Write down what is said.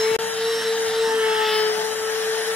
(no speech)